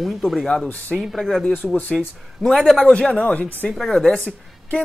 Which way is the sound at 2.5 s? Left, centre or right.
Centre.